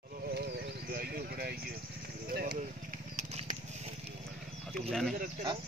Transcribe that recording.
आटू लेने।